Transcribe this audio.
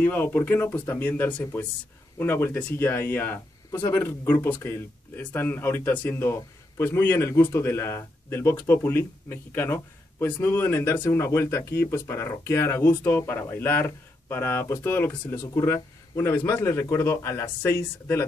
O por qué no, pues también darse pues una vueltecilla ahí a pues a ver grupos que están ahorita haciendo pues muy en el gusto del Vox Populi mexicano. Pues no duden en darse una vuelta aquí pues para rockear a gusto, para bailar, para pues todo lo que se les ocurra. Una vez más les recuerdo, a las 6 de la